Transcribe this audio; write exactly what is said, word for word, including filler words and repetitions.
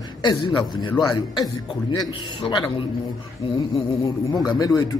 ezingavunyelwayo ezikhulunywe sobala ngumongameli wethu.